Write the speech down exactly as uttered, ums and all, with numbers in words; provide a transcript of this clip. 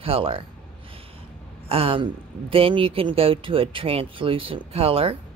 color. Um, then you can go to a translucent color.